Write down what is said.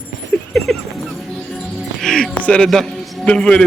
సరే దా.